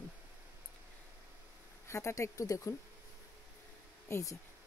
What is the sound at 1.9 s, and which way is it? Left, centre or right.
Speech, left.